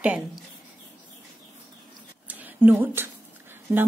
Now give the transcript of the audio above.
10. Note,